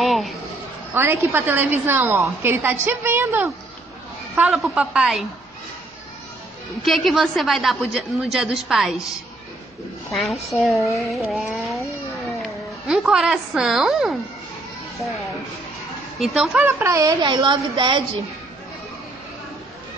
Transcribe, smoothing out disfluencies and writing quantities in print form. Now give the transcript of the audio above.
É. Olha aqui pra televisão, ó, que ele tá te vendo. Fala pro papai. O que que você vai dar no Dia dos Pais? Um coração? Então fala pra ele, I love Dad.